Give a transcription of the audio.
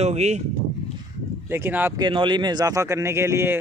होगी, लेकिन आपके नॉलेज में इजाफ़ा करने के लिए।